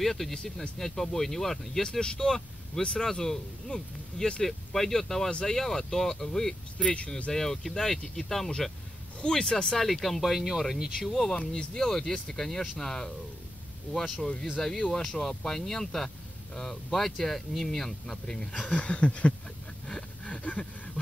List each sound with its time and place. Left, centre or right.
0.0 s speech: centre
1.8 s speech: centre
6.8 s speech: left
7.3 s speech: centre
9.8 s speech: centre
11.3 s speech: centre
14.1 s speech: centre
18.7 s a sound: left